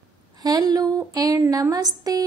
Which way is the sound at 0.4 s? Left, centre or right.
Right.